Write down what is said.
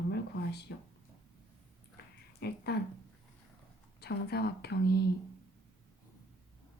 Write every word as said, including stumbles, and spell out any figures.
구하시오. 일단 정사각형이.